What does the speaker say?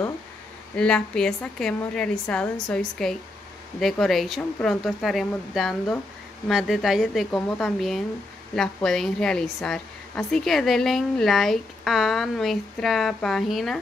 Las piezas que hemos realizado en Zoi's Cake Decoration. Pronto estaremos dando más detalles de cómo también las pueden realizar. Así que denle like a nuestra página.